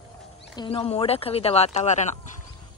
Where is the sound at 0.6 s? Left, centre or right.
Centre.